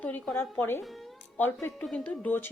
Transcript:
তৈরি করার পরে অল্প একটু কিন্তু ডো।